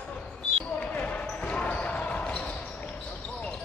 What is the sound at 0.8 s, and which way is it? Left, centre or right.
Basketball bounce, left.